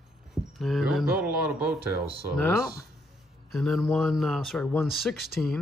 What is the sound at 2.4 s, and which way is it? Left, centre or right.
Speech, centre.